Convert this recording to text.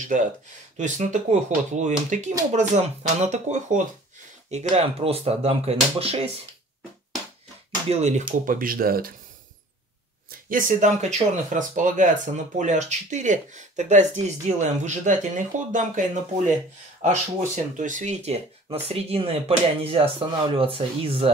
То есть на такой ход ловим таким образом, а на такой ход играем просто дамкой на b6. И белые легко побеждают. Если дамка черных располагается на поле h4, тогда здесь делаем выжидательный ход дамкой на поле h8. То есть, видите, на срединные поля нельзя останавливаться из-за